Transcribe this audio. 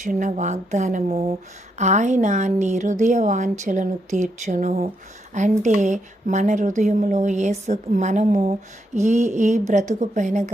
ఉన్న వాగ్దానము, ఆయన నీ హృదయ వాంఛలను తీర్చును. అంటే మన హృదయంలో యేసు మనము ఈ బ్రతుకు పైన.